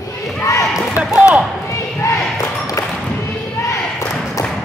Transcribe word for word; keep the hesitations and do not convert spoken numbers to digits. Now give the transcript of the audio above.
Use that ball.